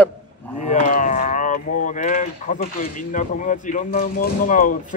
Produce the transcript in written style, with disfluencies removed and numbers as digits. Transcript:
いやー、もうね、家族みんな友達いろんなものが。